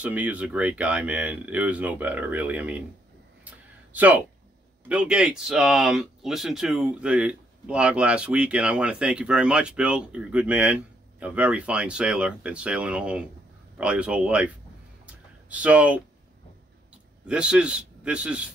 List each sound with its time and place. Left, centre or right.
0.0 s speech: centre
3.4 s a sound: centre
4.8 s speech: centre
17.3 s speech: centre